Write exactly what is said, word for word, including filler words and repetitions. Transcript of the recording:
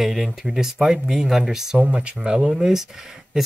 Into, despite being under so much mellowness. It's